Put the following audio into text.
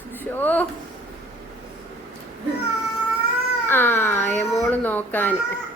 Show ആ എമോള് നോക്കാൻ.